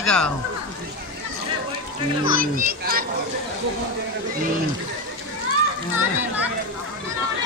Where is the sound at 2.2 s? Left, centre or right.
Right.